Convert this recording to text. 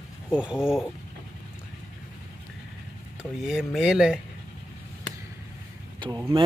ओहो, तो ये मेल है। तो मैं।